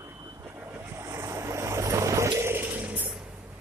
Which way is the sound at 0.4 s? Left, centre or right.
Right.